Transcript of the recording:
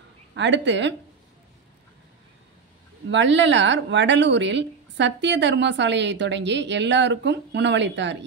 அடுத்து வள்ளலார் வடலூரில் சத்திய தர்மசாலையை தொடங்கி எல்லாருக்கும் உணவளித்தார்.